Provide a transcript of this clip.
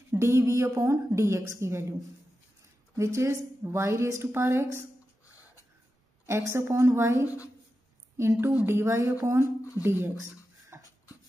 Dv upon dx की value, which is y raise to power x, x upon y into dy upon dx।